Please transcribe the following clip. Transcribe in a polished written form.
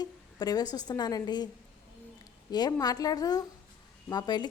ప్రవేశిస్తున్నానండి. ఏం మాట్లాడరు? మా పెళ్ళి.